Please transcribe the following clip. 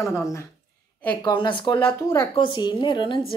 Madonna. Ecco, una scollatura così, il nero non si